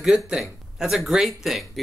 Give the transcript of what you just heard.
Good thing. That's a great thing.